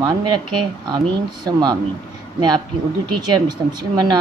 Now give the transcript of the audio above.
में रखे। आमीन सुम्मा आमीन। मैं आपकी उर्दू टीचर मिस तमसील मन्ना।